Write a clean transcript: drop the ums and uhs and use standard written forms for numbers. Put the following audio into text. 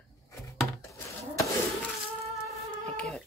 Hay que